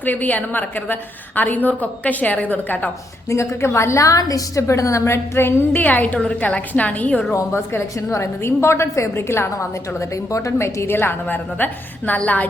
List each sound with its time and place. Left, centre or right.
0.0 s a woman's voice: left
3.2 s a woman's voice: left
4.6 s a woman's voice: left
5.7 s a woman's voice: left
7.3 s a woman's voice: left
10.8 s a woman's voice: left